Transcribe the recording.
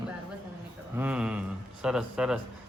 બહાર વધારે નીકળવાનું. સરસ સરસ.